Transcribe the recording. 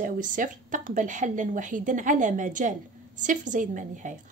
تساوي 0 تقبل حلا وحيدا على مجال 0 زائد ما نهاية.